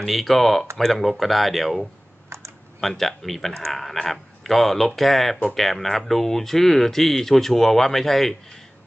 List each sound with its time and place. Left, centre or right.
0.0 s speech: centre
2.2 s typing: right
2.8 s speech: centre